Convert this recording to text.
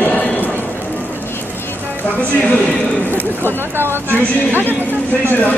昨シーズン中心選手であっ